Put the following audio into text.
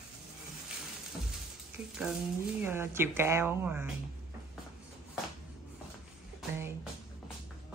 Cái cân với chiều cao ở ngoài. Đây.